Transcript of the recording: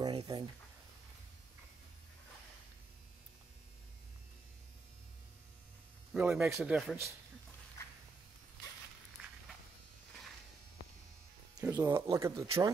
Or anything. Really makes a difference. Here's a look at the trunk.